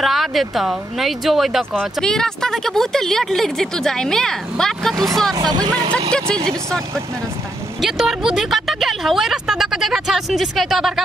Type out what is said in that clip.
देतौ नहीं जो ओइ दक। ई रास्ता देखे बहुते लेट लग जेतौ जाय में, बात का तू सर सब ओइ में चट्टे चलि जेबी शॉर्टकट में रास्ता। ये तोहर बुद्धि कत गेल हौ? ओइ रास्ता दक जेबे छाड़ सुन जिसके तो बड़का।